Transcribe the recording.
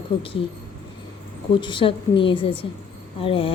দেখো কি কচু শাক নিয়ে এসেছে, আর।